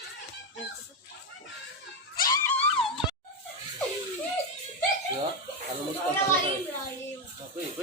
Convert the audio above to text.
ఇగో, కళ్ళు మూసుకో, కళ్ళు. పోయి.